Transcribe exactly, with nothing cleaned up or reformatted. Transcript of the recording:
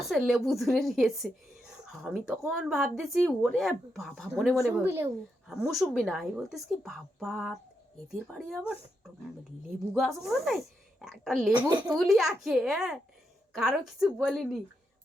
লেবু তুলে নিয়েছে। আমি তখন ভাবতেছি ওরে বাবা, মনে মনে ভাব- লেবু। মুসুম্বি না, আমি বলতেছি কি বাবা এদের বাড়ি আবার লেবু গাছ আছে নাই, একটা লেবু তুলি আঁকে। হ্যাঁ, কারো কিছু বলিনি।